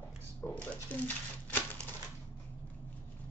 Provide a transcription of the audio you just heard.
Alex Ovechkin.